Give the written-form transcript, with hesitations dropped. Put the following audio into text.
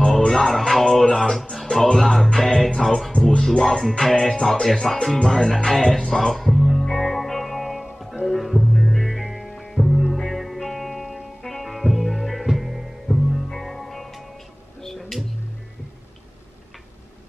Whole lot of, whole lot of, whole lot of bad talk. Bullshit walking cash talk. SRT burn the asphalt. Wahrscheinlich.